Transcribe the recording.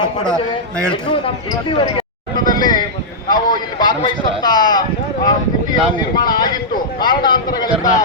ಕೂಡ ನಾನು ಹೇಳ್ತೇನೆ. ನಾವು ಇಲ್ಲಿ ಭಾಗವಹಿಸಂತ ಸ್ಥಿತಿಯ ನಿರ್ಮಾಣ ಆಗಿತ್ತು. ಕಾರಣಾಂತರಗಳಿಂದ.